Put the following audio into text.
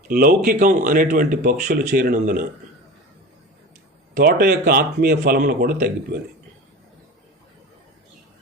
లౌకికం అనేటువంటి పక్షులు చేరినందున తోట యొక్క ఆత్మీయ ఫలములు కూడా తగ్గిపోయినాయి.